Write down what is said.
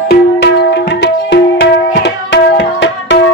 (no speech)